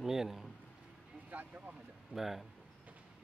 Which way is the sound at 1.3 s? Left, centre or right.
Right.